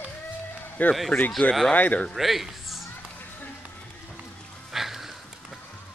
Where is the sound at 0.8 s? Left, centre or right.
Left.